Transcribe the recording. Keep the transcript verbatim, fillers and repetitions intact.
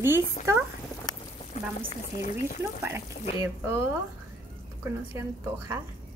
Listo. Vamos a servirlo para que quedó. Un poco no se antoja.